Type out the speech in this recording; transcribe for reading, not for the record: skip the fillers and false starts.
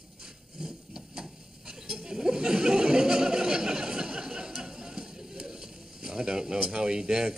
I don't know how he dare